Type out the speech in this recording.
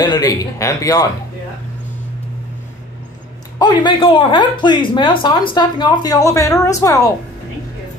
Infinity and beyond. Yeah. Oh, you may go ahead, please, miss. I'm stepping off the elevator as well. Thank you.